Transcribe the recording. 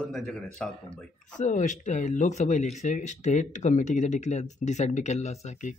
तांचे कडेन south Mumbai. So Lok Sabha election state committee कितें डिक्लेअर डिसायड बी केल्लो आसा की?